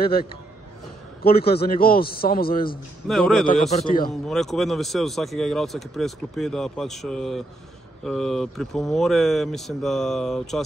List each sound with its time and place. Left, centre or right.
0.0 s a man's voice: left
3.1 s speech: centre
3.7 s a man's voice: left
4.1 s speech: centre